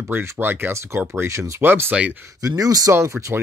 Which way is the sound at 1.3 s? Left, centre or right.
Right.